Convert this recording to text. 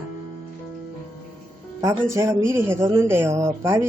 밥은 제가 미리 해뒀는데요. 밥이